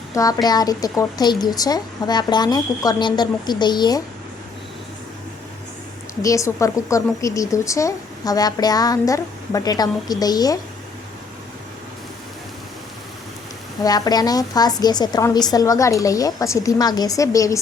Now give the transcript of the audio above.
તો આપણે આ રીતે કોટ થઈ ગયું છે. હવે આપણે આને કુકરની અંદર મૂકી દઈએ. ગેસ ઉપર કુકર મૂકી દીધું છે. હવે આપણે આ અંદર બટેટા મૂકી દઈએ. હવે આપણે આને ફાસ્ટ ગેસે 3 વિસલ વગાડી લઈએ, પછી ધીમા ગેસે 2.